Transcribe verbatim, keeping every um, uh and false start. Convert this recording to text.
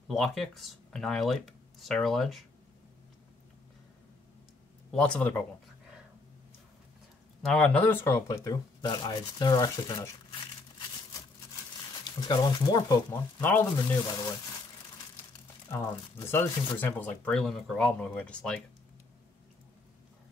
Lokix, Annihilape, Ceruledge, lots of other Pokemon. Now I got another Scarlet playthrough that I never actually finished. It's got a bunch more Pokemon. Not all of them are new, by the way. Um, this other team, for example, is like Breloom and Crabominable, who I just like.